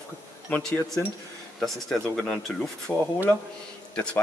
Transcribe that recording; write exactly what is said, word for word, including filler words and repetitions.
Montiert sind. Das ist der sogenannte Luftvorholer. Der zweite